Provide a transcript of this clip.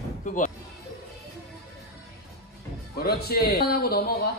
그거야. 그렇지. 하고 넘어가.